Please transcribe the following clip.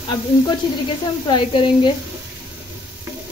अब इनको अच्छी तरीके से हम फ्राई करेंगे।